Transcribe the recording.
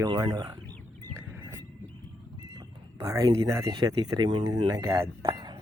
Yung ano, para hindi natin siya titrimin agad.